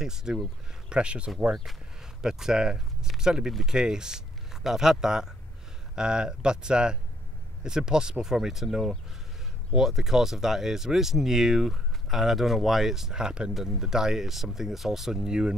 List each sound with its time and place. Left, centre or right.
0.0 s speech: centre
1.5 s speech: centre